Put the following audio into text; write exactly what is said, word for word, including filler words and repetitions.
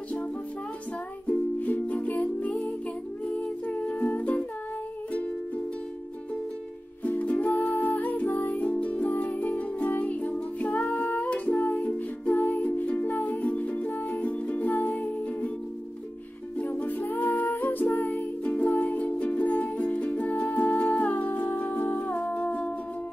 You're my flashlight. You get me, get me through the night. Light, light, light, light. You're my flashlight, light, light, light, light. You're my flashlight, light, light, light.